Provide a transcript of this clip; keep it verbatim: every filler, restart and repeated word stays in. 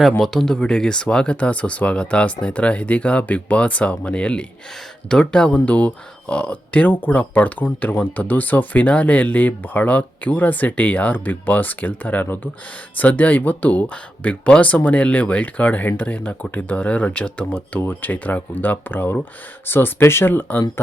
ಮತ್ತೊಂದು ವಿಡಿಯೋಗೆ ಸ್ವಾಗತ ಸುಸ್ವಾಗತ ಸ್ನೇಹಿತರ. ಇದೀಗ ಬಿಗ್ ಬಾಸ್ ಮನೆಯಲ್ಲಿ ದೊಡ್ಡ ಒಂದು ಆ, ತಿರುವು ಕೂಡ ಪಡ್ಕೊಳ್ತಿರುವಂಥದ್ದು. ಸೊ ಫಿನಾಲೆಯಲ್ಲಿ ಬಹಳ ಕ್ಯೂರಿಯಾಸಿಟಿ, ಯಾರು ಬಿಗ್ ಬಾಸ್ ಗೆಲ್ತಾರೆ ಅನ್ನೋದು. ಸದ್ಯ ಇವತ್ತು ಬಿಗ್ ಬಾಸ್ ಮನೆಯಲ್ಲಿ ವೈಲ್ಡ್ ಕಾರ್ಡ್ ಎಂಟ್ರಿಯನ್ನು ಕೊಟ್ಟಿದ್ದಾರೆ ರಜತ್ ಮತ್ತು ಚೈತ್ರಾ ಕುಂದಾಪುರ ಅವರು. ಸೊ ಸ್ಪೆಷಲ್ ಅಂತ.